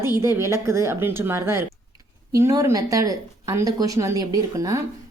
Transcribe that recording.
இதை விளக்குது அப்படின்ற மாதிரி தான் இருக்கும். இன்னொரு மெத்தடு அந்த கொஷின் வந்து எப்படி இருக்குன்னா,